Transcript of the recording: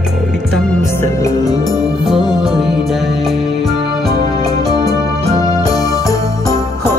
Ôi tâm sự vơi đầy.